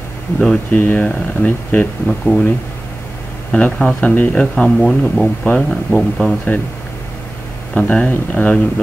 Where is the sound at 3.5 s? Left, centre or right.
Centre.